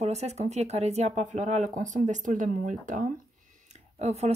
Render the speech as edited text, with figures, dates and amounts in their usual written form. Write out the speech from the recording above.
Folosesc în fiecare zi apa florală, consum destul de multă.